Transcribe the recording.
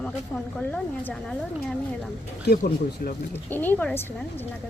আমাকে ফোন করলো, নিয়ে জানালো, নিয়ে আমি এলাম। কে ফোন করেছিল আপনাকে? ইনিই করেছিলেন, যিনাকে।